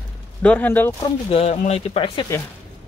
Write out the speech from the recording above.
Door handle chrome juga mulai tipe Exceed ya.